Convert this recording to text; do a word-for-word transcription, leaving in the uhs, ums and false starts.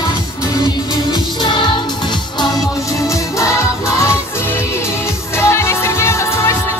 Великим мечтам поможем мы воплотиться. Наталья Сергеевна, срочно.